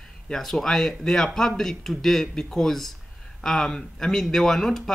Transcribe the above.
Yeah, so they are public today because, I mean, they were not